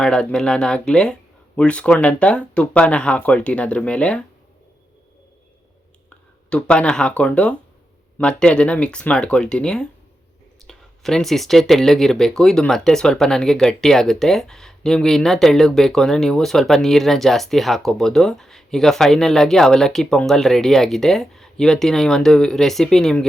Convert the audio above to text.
ಮಾಡಾದ್ಮೇಲೆ ನಾನು ಆಗಲೇ ಉಳಿಸ್ಕೊಂಡಂಥ ತುಪ್ಪನ ಹಾಕ್ಕೊಳ್ತೀನಿ. ಅದ್ರ ಮೇಲೆ ತುಪ್ಪನ ಹಾಕ್ಕೊಂಡು ಮತ್ತೆ ಅದನ್ನು ಮಿಕ್ಸ್ ಮಾಡ್ಕೊಳ್ತೀನಿ. ಫ್ರೆಂಡ್ಸ್, ಇಷ್ಟೇ ತೆಳ್ಳಗಿರಬೇಕು ಇದು. ಮತ್ತೆ ಸ್ವಲ್ಪ ನನಗೆ ಗಟ್ಟಿ ಆಗುತ್ತೆ. ನಿಮಗೆ ಇನ್ನೂ ತೆಳ್ಳಗೆ ಬೇಕು ಅಂದರೆ ನೀವು ಸ್ವಲ್ಪ ನೀರನ್ನ ಜಾಸ್ತಿ ಹಾಕ್ಕೋಬೋದು. ಈಗ ಫೈನಲ್ ಆಗಿ ಅವಲಕ್ಕಿ ಪೊಂಗಲ್ ರೆಡಿಯಾಗಿದೆ. ಇವತ್ತಿನ ಈ ಒಂದು ರೆಸಿಪಿ ನಿಮಗೆ.